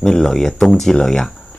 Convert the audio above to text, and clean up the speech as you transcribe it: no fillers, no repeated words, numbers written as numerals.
咩雷啊，冬至雷啊。